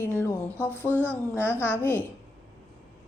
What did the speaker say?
หลวงพ่อเฟื่องนะคะพี่